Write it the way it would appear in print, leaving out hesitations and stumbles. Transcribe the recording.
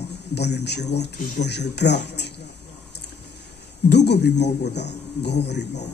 Boljem životu i Božjoj pravdi. Dugo bi mogao da govorim o